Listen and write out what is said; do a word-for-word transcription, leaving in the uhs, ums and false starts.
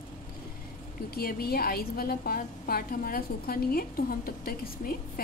क्योंकि अभी ये आईज़ वाला पार्ट पार्ट हमारा सूखा नहीं है, तो हम तब तक इसमें।